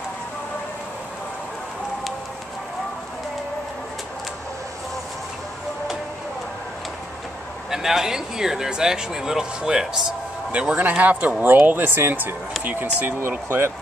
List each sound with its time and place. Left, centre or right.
7.7 s speech: centre
10.5 s a man's voice: right